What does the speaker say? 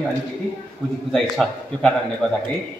अलिकति कुजी कुजाइ छ। त्यो कारणले गर्दाखेरि।